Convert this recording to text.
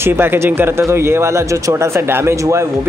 Packaging करते हैं तो ये वाला जो छोटा सा डैमेज हुआ है वो भी।